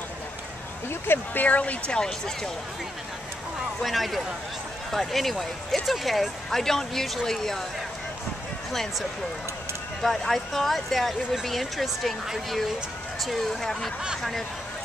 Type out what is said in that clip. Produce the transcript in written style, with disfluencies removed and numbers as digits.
You can barely tell it's a Stillwell when I did it. But anyway, it's okay. I don't usually plan so poorly. But I thought that it would be interesting for you to have me kind of